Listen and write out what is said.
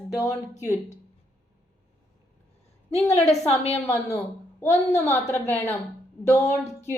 Don't quit. നിങ്ങളുടെ സമയം വന്നു. ഒന്ന് മാത്രം വേണം. Don't quit.